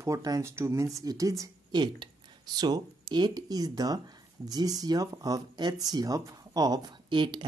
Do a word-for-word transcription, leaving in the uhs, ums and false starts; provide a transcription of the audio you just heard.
four times two means it is eight. So eight is the G C F of H C F of eight.